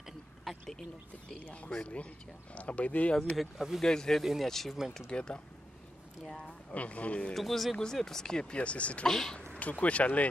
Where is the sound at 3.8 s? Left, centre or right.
Centre.